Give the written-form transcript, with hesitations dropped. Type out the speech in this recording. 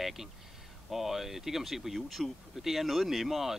Hacking. Og det kan man se på YouTube. Det er noget nemmere.